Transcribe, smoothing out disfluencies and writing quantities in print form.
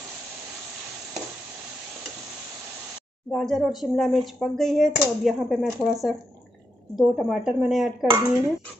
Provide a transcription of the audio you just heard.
गाजर और शिमला मिर्च पक गई है, तो अब यहाँ पे मैं थोड़ा सा 2 टमाटर मैंने ऐड कर दिए हैं।